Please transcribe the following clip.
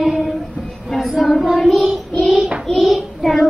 Rason ni i, i,